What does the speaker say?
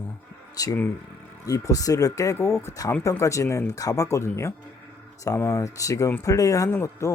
지금 이 보스를 깨고 그 다음 편까지는 가봤거든요. 그래서 아마 지금 플레이하는 것도.